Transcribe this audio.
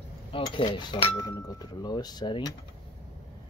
Okay, so we're gonna go to the lowest setting.